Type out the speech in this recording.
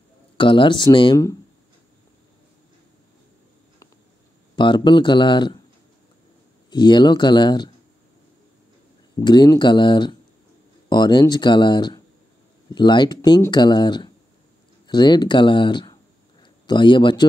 Colours name: purple colour, yellow colour, green colour, orange colour, light pink colour, red colour. तो आइए बच्चों।